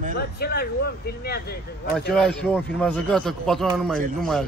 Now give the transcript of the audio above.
Același om filmează. Același om filmează, gata, cu patrona nu mai.